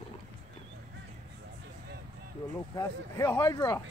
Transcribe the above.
Do a low pass. Hail Hydra!